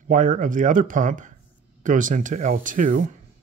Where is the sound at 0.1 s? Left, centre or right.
Right.